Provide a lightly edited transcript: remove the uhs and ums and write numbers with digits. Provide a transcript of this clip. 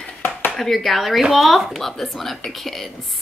Of your gallery wall. I love this one of the kids.